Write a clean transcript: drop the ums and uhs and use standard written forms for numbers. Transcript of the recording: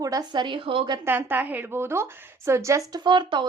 ಕೂಡ ಸರಿ ಹೋಗುತ್ತೆ ಅಂತ ಹೇಳ್ಬೋದು. So just for